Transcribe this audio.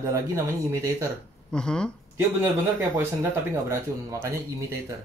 Ada lagi namanya imitator. Dia benar-benar kayak poison dart tapi nggak beracun, makanya imitator.